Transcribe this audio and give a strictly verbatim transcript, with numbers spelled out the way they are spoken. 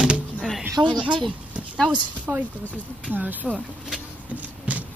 Alright, how, how, That was five goals, wasn't it? No, it was four.